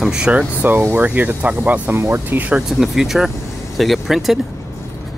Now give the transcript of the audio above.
Some shirts, so we're here to talk about some more t-shirts in the future to get printed.